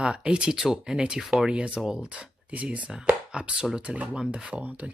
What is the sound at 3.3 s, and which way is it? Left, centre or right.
Speech, centre.